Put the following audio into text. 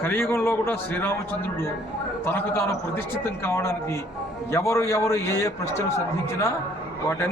కలియుగంలో కూడా శ్రీరామచంద్రుడు తనకు తాను ప్రతిష్ఠితం కావడానికి ఎవరు ఎవరు ఏ ఏ ప్రశ్నలు సంధించినా వాటన్ని.